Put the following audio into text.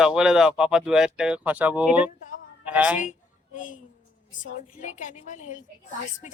বলে দাও, পাপা 2000 টাকা খসাবো। এটা তাও আমরা হ্যাঁ। সেই এই salt lake animal health hospital.